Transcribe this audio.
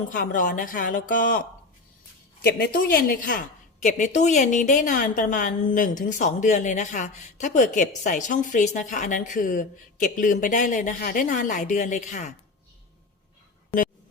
ความร้อนนะคะ แล้วก็ เก็บในตู้เย็นเลยค่ะ เก็บในตู้เย็นนี้ได้นานประมาณ 1-2 เดือนเลยนะคะ ถ้าเผื่อเก็บใส่ช่องฟรีซนะคะ อันนั้นคือเก็บลืมไปได้เลยนะคะ ได้นานหลายเดือนเลยค่ะ